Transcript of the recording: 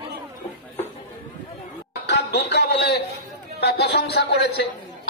সাক্ষাৎ দুর্গা বলে তার প্রশংসা করেছে।